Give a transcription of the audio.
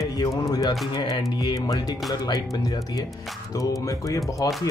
ये ऑन हो जाती हैं एंड ये multi colour light बन जाती है। तो मेरे को ये बहुत ही